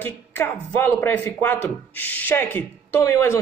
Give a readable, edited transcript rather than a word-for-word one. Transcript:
Aqui, cavalo para F4, cheque, tome mais um.